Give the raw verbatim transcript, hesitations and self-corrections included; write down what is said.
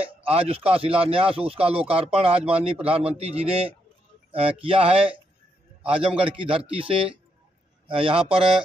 आज उसका शिलान्यास, उसका लोकार्पण आज माननीय प्रधानमंत्री जी ने किया है। आजमगढ़ की धरती से यहाँ पर।